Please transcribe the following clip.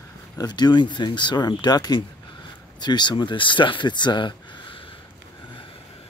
of doing things. Sorry, I'm ducking through some of this stuff. It's